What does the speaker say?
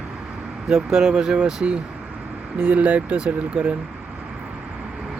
Job করার পাশাপাশি নিজের লাইফটা সেটেল করেন।